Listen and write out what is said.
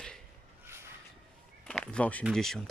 2,80.